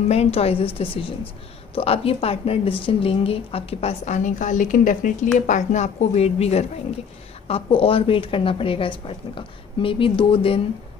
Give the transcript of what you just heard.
Choices, decisions. तो अब ये पार्टनर डिसीजन लेंगे आपके पास आने का, लेकिन डेफिनेटली ये पार्टनर आपको वेट भी करवाएंगे, आपको और वेट करना पड़ेगा इस पार्टनर का, मे बी 2 दिन।